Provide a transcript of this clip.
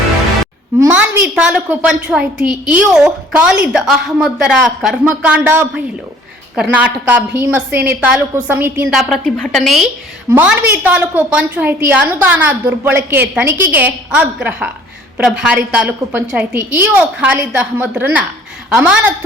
Manvi taluk panchayat EO Khalid ಅಹಮದರ ಕರ್ಮಕಾಂಡ ಬಯಲು. ಕರ್ನಾಟಕ ಭೀಮಸೇನೆ ತಾಲೂಕು ಸಮಿತಿಯಿಂದ ಪ್ರತಿಭಟನೆ. ಮಾನ್ವಿ ತಾಲೂಕು ಪಂಚಾಯಿತಿ ಅನುದಾನ ದುರ್ಬಳಕೆ ತನಿಖೆಗೆ ಆಗ್ರಹ. ಪ್ರಭಾರಿ ತಾಲೂಕು ಪಂಚಾಯಿತಿ ಇಒ ಖಾಲಿದ್ ಅಹಮದ್ರನ್ನ ಅಮಾನತು.